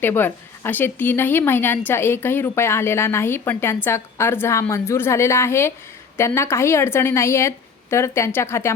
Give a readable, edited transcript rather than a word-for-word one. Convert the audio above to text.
September असे तीनही महिन्यांचा एकही रुपया आलेला नाही, पण त्यांचा अर्ज हा मंजूर झालेला आहे. त्यांना काही अडचणी नाही आहेत, तर त्यांच्या खात्यामध्ये.